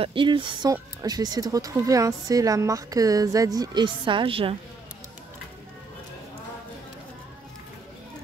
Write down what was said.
Ils sont, je vais essayer de retrouver, hein, c'est la marque Zadi et Sage.